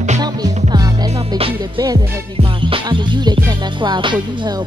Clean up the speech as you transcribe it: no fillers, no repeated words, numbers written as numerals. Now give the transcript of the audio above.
Tell me it's time that I'm the you that bears a heavy mind. I'm the you that cannot cry for you held.